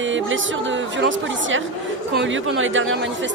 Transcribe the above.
Blessures de violences policières qui ont eu lieu pendant les dernières manifestations.